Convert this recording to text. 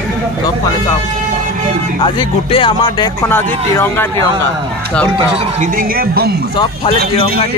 চবফালে চাওক, আজি গোটেই আমাৰ দেশখন আজি তিৰংগা তিৰংগা। চাওক, চবফালে তিৰংগা।